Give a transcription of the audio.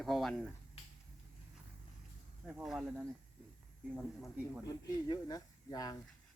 พอวันน่ะ ไม่พอวันเลยนะนี่ มัน กี่คน พื้นที่เยอะนะยาง